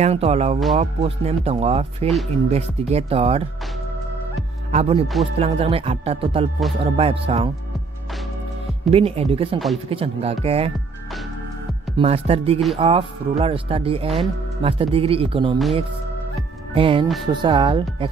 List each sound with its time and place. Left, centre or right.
0.0 s speech: centre
4.7 s speech: centre
8.9 s speech: centre
12.0 s speech: centre
16.7 s speech: centre